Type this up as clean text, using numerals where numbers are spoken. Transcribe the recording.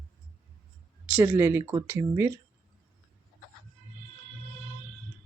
चिरलेली कोथिंबीर.